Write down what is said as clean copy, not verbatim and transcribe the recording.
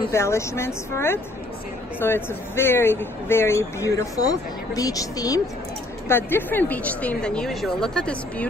Embellishments for it. So it's very, very beautiful, beach themed, but different beach themed than usual. Look at this beautiful.